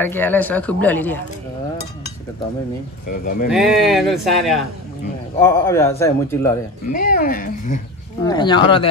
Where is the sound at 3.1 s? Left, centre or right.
Left.